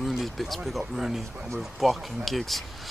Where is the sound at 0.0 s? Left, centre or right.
Centre.